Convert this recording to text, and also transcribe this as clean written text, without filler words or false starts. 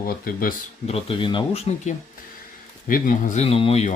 Бездротові навушники від магазину Moyo.